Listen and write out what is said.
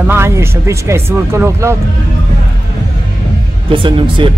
Mányi és a bicskei szurkolóknak. Köszönjük szépen!